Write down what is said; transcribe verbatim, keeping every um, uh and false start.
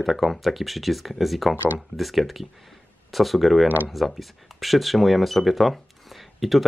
Taką, taki przycisk z ikonką dyskietki, co sugeruje nam zapis. Przytrzymujemy sobie to i tutaj.